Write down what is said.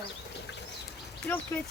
이렇게.